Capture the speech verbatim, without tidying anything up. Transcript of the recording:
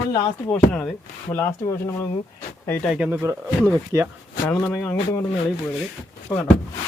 Last പോർഷനാണത്. അപ്പോൾ last portion നമ്മളൊന്ന് ടൈറ്റാക്കി ഒന്ന് പ്ര- ഒന്ന് വെക്കുക. കാരണം എന്ന് പറഞ്ഞാൽ അങ്ങോട്ടും ഇങ്ങോട്ടും ഇളകി പോകരുത്. ഇപ്പോൾ കണ്ടോ.